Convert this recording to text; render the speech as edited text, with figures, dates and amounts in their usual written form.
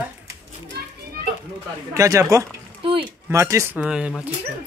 क्या चाहिए आपको? तुई। माचिस। हाँ, ये माचिस है।